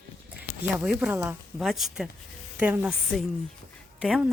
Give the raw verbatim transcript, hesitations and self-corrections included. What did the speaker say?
Я вибрала, бачите, темно-синій. Темно.